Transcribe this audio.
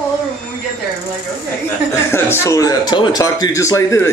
When we get there, I'm like, okay. I told her that. Tell her I talked to you just like this.